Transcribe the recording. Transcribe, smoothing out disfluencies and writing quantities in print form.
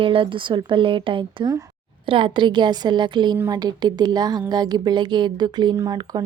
ಏಳೋದು ಸ್ವಲ್ಪ ಲೇಟ್ ಆಯಿತು. ರಾತ್ರಿ ಗ್ಯಾಸ್ ಎಲ್ಲ ಕ್ಲೀನ್ ಮಾಡಿಟ್ಟಿದ್ದಿಲ್ಲ, ಹಾಗಾಗಿ ಬೆಳಗ್ಗೆ ಎದ್ದು ಕ್ಲೀನ್ ಮಾಡ್ಕೊಂಡು.